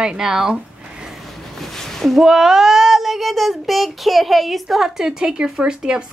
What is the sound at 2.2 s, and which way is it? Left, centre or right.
Speech, centre.